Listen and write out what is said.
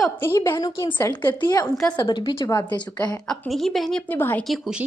अपनी ही बहनों की इंसल्ट करती है, उनका सब्र भी जवाब दे चुका है। अपनी ही बहनें अपने भाई की खुशी।